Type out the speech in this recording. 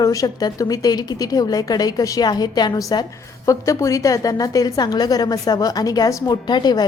तळू शकतात. तुम्ही तेल किती ठेवलंय, कढई कशी आहे त्यानुसार. फक्त पुरी तळताना तेल चांगलं गरम असावं आणि गॅस मोठा ठेवायचा.